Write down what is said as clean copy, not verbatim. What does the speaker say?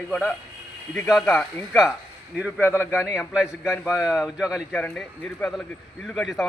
కూడా ఇది కాక ఇంకా నిరుపేదలకు కానీ ఎంప్లాయీస్కి కానీ ఉద్యోగాలు ఇచ్చారండి. నిరుపేదలకు ఇల్లు కట్టిస్తాం.